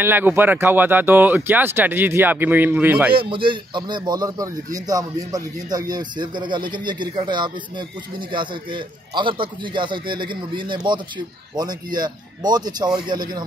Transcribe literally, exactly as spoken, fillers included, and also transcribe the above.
Leg ऊपर रखा हुआ था, तो क्या स्ट्रेटजी थी आपकी मुबीन भाई? मुझे मुझे अपने बॉलर पर यकीन था, मुबीन पर यकीन था कि ये सेव करेगा, लेकिन ये क्रिकेट है, आप इसमें कुछ भी नहीं कह सकते, आखिर तक कुछ नहीं कह सकते। लेकिन मुबीन ने बहुत अच्छी बॉलिंग की है, बहुत ही अच्छा ओवर किया, लेकिन।